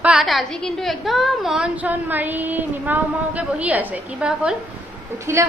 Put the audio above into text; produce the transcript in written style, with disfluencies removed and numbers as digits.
But আজি কিন্তু একদম মন চন মাৰি নিমাও মাওকৈ বহি আছে। কিবা হ'ল, উঠিলে।